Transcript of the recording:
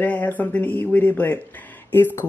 Have something to eat with it, but it's cool.